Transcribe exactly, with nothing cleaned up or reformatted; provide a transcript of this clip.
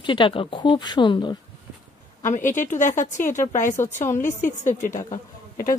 টাকা, খুব সুন্দর। আমি এটা একটু দেখাচ্ছি, এটার প্রাইস হচ্ছে only six fifty টাকা। এটা।